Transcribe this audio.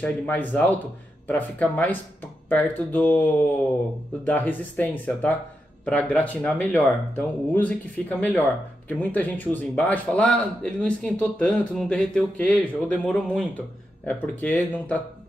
Ele mais alto para ficar mais perto da resistência, tá? Para gratinar melhor. Então use que fica melhor, porque muita gente usa embaixo e fala: ah, ele não esquentou tanto, não derreteu o queijo, ou demorou muito. É porque não está.